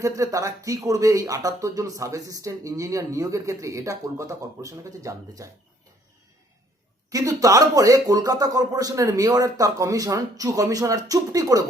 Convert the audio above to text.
ক্ষেত্রে তারা কি করবে এই 78 জন sub assistant engineer নিয়োগের ক্ষেত্রে, এটা কলকাতা কর্পোরেশনের কাছে জানতে চায়। কিন্তু তারপরে কলকাতা কর্পোরেশনের মেয়র আর তার কমিশনার চুপটি করে।